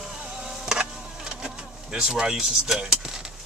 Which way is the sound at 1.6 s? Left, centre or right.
Right.